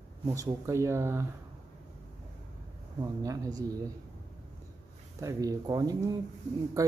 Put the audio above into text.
Một số cây hoàng nhạn hay gì đây. Tại vì có những cây.